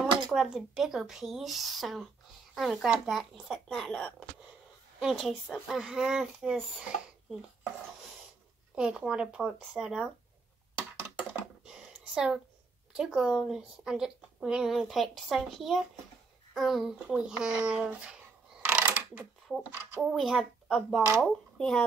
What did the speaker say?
I'm going to grab the bigger piece, so I'm going to grab that and set that up. Okay, so I have this big water park set up. So, two girls, I just randomly picked. So here, we have the pool, we have a ball, we have